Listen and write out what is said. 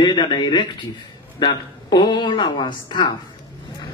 Made a directive that all our staff.